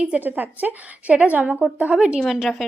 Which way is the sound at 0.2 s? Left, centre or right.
Right.